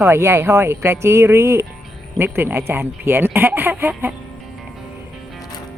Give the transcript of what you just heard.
หอยใหญ่หอยกระจีรี นึกถึงอาจารย์เพี้ยน